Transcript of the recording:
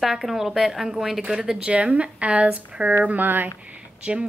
Back in a little bit, I'm going to go to the gym as per my gym.